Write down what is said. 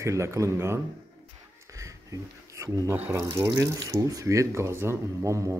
Kafellar qilingan. Suv напор ham zo'r berdi. Suv, свет, gazdan umuman.